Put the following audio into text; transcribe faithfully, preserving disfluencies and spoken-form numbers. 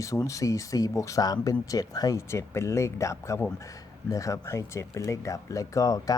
ศูนย์ สี่ สี่บวกสามเป็น เจ็ด ให้ เจ็ด เป็นเลขดับครับผมนะครับให้ เจ็ด เป็นเลขดับ และก็